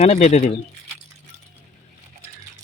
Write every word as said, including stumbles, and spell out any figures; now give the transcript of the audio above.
এখানে বেঁধে দেবেন।